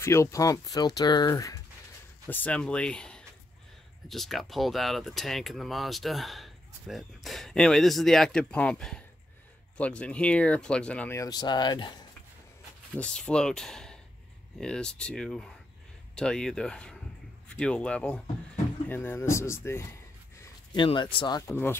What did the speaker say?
Fuel pump filter assembly. It just got pulled out of the tank in the Mazda. Anyway, this is the active pump. Plugs in here, plugs in on the other side. This float is to tell you the fuel level. And then this is the inlet sock. For the most